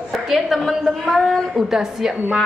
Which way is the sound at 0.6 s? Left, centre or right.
Centre.